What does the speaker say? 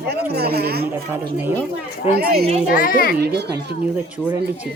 చూడండి ఎన్ని రకాలు ఉన్నాయో. ఫ్రెండ్స్, మీరు అయితే వీడియో కంటిన్యూగా చూడండి.